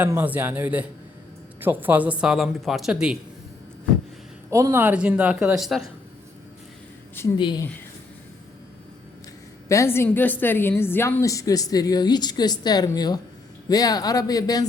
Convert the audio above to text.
Dayanmaz yani, öyle çok fazla sağlam bir parça değil. Onun haricinde arkadaşlar, şimdi benzin göstergeniz yanlış gösteriyor, hiç göstermiyor veya arabaya benzin